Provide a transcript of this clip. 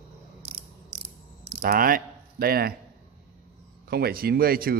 Đấy, đây này, 0,90 trừ.